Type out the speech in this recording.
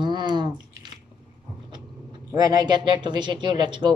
When I get there to visit you, let's go.